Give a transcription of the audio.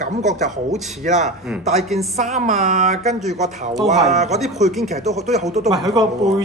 感覺就好似啦，但係件衫啊，跟住個頭啊，嗰啲配件其實都有好多都唔係佢個背。